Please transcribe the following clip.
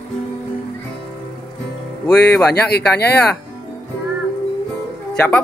Wih, banyak ikannya ya. Siapa?